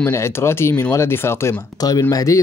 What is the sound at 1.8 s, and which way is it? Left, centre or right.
Speech, left.